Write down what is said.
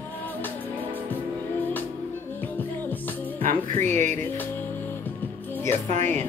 I'm creative. Yes, I am.